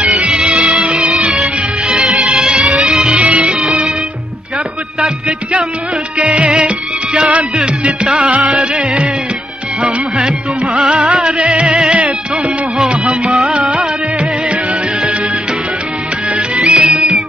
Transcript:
जब तक चमके चांद सितारे, हम हैं तुम्हारे तुम हो हमारे।